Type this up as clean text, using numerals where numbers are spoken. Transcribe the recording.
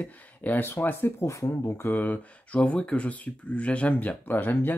Et elles sont assez profondes, donc je dois avouer que j'aime bien. Voilà, j'aime bien.